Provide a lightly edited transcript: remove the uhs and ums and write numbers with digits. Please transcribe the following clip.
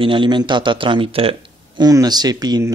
Viene alimentata tramite un 6 pin.